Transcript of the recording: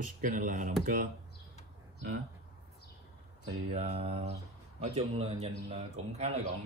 Cái này là động cơ. Đó. Thì nói chung là nhìn cũng khá là gọn.